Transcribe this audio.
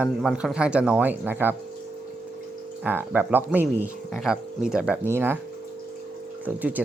มันค่อนข้างจะน้อยนะครับ แบบล็อกไม่มีนะครับ มีแต่แบบนี้นะ